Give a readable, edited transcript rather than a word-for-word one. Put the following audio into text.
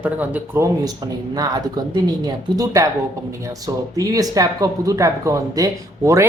பேருக்கு வந்து Chrome use பண்ணீங்கன்னா அதுக்கு வந்து நீங்கள் புது டேப் ஓப்பன் பண்ணீங்க. ஸோ ப்ரீவியஸ் டேப்க்கோ புது டேப்புக்கோ வந்து ஒரே